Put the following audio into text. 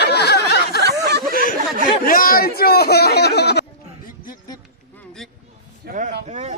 Yai chu. Dik, dik, dik. Dik.